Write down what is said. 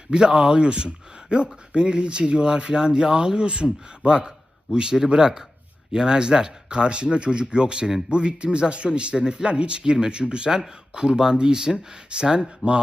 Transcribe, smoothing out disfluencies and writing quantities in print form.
Bir de ağlıyorsun. Yok beni linç ediyorlar falan diye ağlıyorsun. Bak bu işleri bırak. Yemezler. Karşında çocuk yok senin. Bu viktimizasyon işlerine falan hiç girme. Çünkü sen kurban değilsin. Sen